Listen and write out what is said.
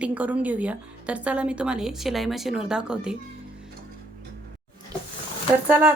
करून घेऊया. तर चला, मी तुम्हाला शिलाई मशीनवर दाखवते. तर चला.